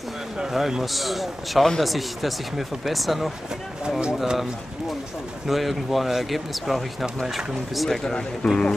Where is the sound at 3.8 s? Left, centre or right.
Centre.